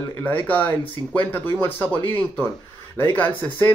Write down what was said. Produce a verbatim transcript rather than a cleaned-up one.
En la década del cincuenta tuvimos el Sapo Livingstone, la década del sesenta.